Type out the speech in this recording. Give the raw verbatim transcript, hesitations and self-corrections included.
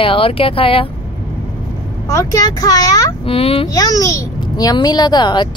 और क्या खाया? और क्या खाया? हम्म। यम्मी। यम्मी लगा।